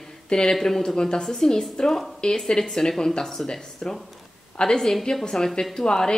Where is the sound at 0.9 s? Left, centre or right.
Left.